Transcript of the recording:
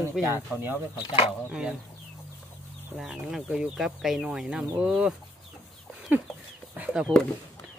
จากข้าวเหนียวเป็นข้าวเจ้าเขาเปลี่ยน ล้างนั่นก็อยู่กับไก่น้อยนำ โอ้ ตะพูน